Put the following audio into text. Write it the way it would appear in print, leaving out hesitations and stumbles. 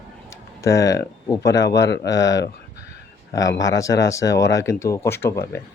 তা উপরে আবার ভাড়া ছাড়া আছে, ওরা কিন্তু কষ্ট পাবে।